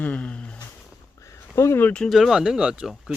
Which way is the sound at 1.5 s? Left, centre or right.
Left.